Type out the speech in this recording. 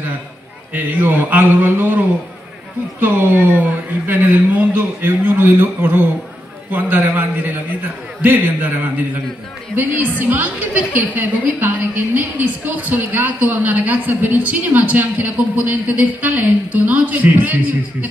E io auguro a loro tutto il bene del mondo e ognuno di loro può andare avanti nella vita, deve andare avanti nella vita. Benissimo, anche perché Febo mi pare che nel discorso legato a Una ragazza per il cinema c'è anche la componente del talento, no? Cioè il premio. Sì.